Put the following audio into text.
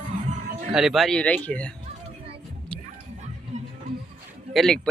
ખાલી ભારી રાખી છે. કેટલીક.